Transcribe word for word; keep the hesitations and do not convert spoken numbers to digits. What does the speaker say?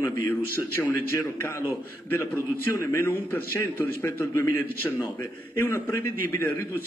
Coronavirus. C'è un leggero calo della produzione, meno uno per cento rispetto al duemiladiciannove, e una prevedibile riduzione.